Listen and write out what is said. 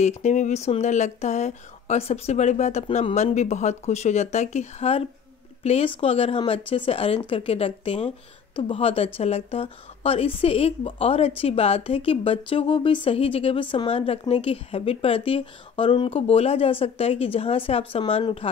देखने में भी सुंदर लगता है और सबसे बड़ी बात अपना मन भी बहुत खुश हो जाता है कि हर प्लेस को अगर हम अच्छे से अरेंज करके रखते हैं तो बहुत अच्छा लगता है। और इससे एक और अच्छी बात है कि बच्चों को भी सही जगह पे सामान रखने की हैबिट पड़ती है और उनको बोला जा सकता है कि जहाँ से आप सामान उठा।